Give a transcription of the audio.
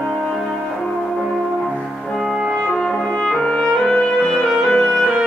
(no speech)